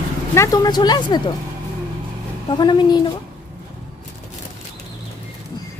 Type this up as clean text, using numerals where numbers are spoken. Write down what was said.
না, তোমরা চলে আসবে তো, তখন আমি নিয়ে নেবো।